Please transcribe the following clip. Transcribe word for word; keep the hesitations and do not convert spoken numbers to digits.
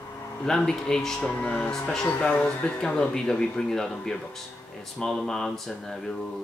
Lambic aged on uh, special barrels, but it can well be that we bring it out on beer box in small amounts, and uh, we'll.